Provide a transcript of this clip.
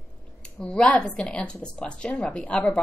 Rav is going to answer this question. Rabbi Abba Bar